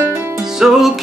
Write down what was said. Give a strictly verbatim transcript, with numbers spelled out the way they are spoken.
So.